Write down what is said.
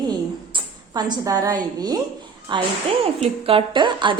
పంచదార ఇవి అయితే ఫ్లిప్కార్ట్ అది.